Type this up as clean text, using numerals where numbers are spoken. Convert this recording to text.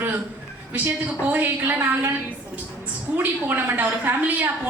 ஒரு விஷயத்துக்கு போகைக்குள்ள நாங்கள் கூடி போனோம்டா, ஒரு ஃபேமிலியாக.